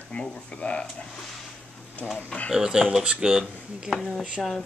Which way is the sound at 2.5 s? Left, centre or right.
Centre.